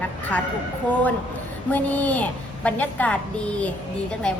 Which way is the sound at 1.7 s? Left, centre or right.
Centre.